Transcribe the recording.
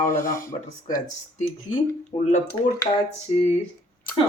அவ்வளோதான், butter Scotch தூக்கி உள்ளே போட்டாச்சு.